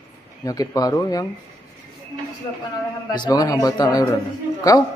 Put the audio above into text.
Penyakit paru yang disebabkan hambatan aliran. Kau?